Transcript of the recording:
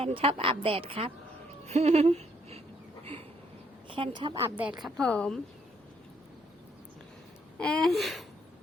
นชอบอาบแดดครับ แคนชอบอาบแดดครับผม เออ